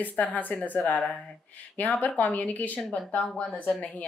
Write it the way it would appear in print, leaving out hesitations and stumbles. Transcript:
इस तरह से नजर आ रहा है। यहाँ पर कम्युनिकेशन बनता हुआ नजर नहीं।